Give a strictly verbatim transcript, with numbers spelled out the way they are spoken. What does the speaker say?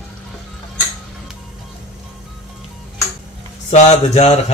सात हजार।